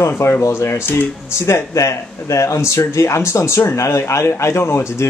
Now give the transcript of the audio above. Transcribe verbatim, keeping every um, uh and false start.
Throwing fireballs there. See, see that, that, that uncertainty. I'm just uncertain. I like I, I don't know what to do.